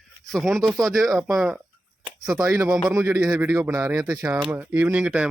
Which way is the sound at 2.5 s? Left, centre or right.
Right.